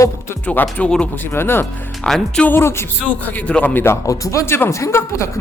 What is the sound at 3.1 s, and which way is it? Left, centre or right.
Speech, centre.